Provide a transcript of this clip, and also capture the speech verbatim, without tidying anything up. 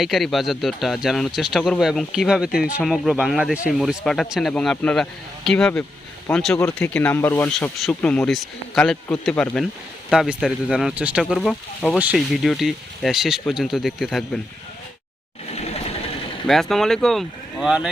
পাইকারি বাজার দরটা জানানোর চেষ্টা করব এবং কিভাবে তিনি সমগ্র বাংলাদেশে মরিচ পাঠাচ্ছেন এবং আপনারা কিভাবে পঞ্চগড় থেকে নাম্বার ওয়ান সব শুকনো মরিচ কালেক্ট করতে পারবেন তা বিস্তারিত জানানোর চেষ্টা করব। অবশ্যই ভিডিওটি আহ, শেষ পর্যন্ত দেখতে থাকবেন। ভাই, আসসালামু আলাইকুম।